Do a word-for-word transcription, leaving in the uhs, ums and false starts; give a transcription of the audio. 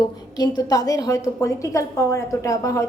কিন্তু তাদের হয়তো পলিটিক্যাল পাওয়ার এতটা বা হয়তো।